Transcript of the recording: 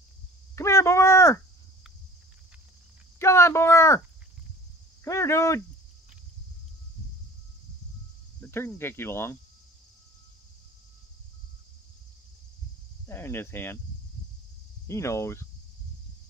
Come here, Boomer! Come on, Boomer! Come here, dude! It didn't take you long. There in his hand. He knows.